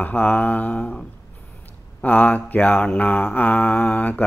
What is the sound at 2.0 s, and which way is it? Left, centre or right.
Mantra, left.